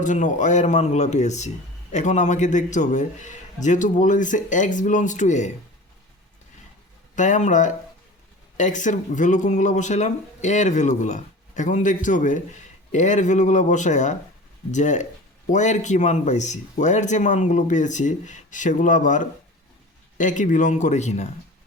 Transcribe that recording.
জন্য ওয়াইয়ের মানগুলো পেয়েছি। এখন আমাকে দেখতে হবে, যেহেতু বলে দিছে x belongs to এ, তাই আমরা এক্সের ভ্যালু কোনগুলো বসাইলাম? এ এর ভ্যালুগুলো। এখন দেখতে হবে এ এর ভ্যালুগুলো বসায়া যে ওয়াইয়ের কী মান পাইছি। ওয়াইয়ের যে মানগুলো পেয়েছি, সেগুলো আবার একই বিলং করে কিনা।